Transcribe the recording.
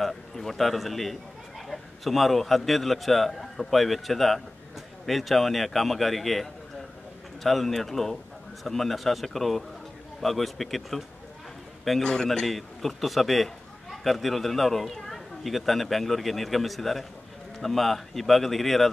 ಈ ವಠಾರದಲ್ಲಿ ಸುಮಾರು 15 ಲಕ್ಷ ರೂಪಾಯಿ ವೆಚ್ಚದ ಮೇಲ್ಛಾವಣಿಯ ಕಾಮಗಾರಿಗೆ ಚಾಲನೆ ನೀಡಲು ಸನ್ಮಾನ್ಯ ಶಾಸಕರು ಭಾಗವಹಿಸಬೇಕಿತ್ತು. ಬೆಂಗಳೂರಿನಲ್ಲಿ ತುರ್ತು ಸಭೆ ಕರೆದಿರುವುದರಿಂದ ಅವರು ಈಗ ತಾನೇ ಬೆಂಗಳೂರಿಗೆ ನಿರ್ಗಮಿಸಿದ್ದಾರೆ. ನಮ್ಮ ಈ ಭಾಗದ ಹಿರಿಯರಾದ.